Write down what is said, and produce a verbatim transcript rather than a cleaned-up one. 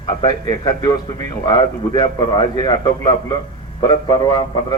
आता एखाद दिवस तुम्ही आज, उद्या, परवा, आज हे आटोपलं आपलं, परत परवा पंधरा.